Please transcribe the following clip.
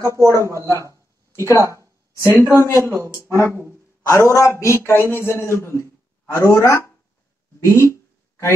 కాకపోవడం వల్ల ఇక్కడ సెంట్రోమియర్ లో మనకు అరోరా బి కైనేజ్ అనేది ఉంటుంది. అరోరా బి.